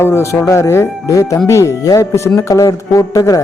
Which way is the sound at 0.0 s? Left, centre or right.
Left.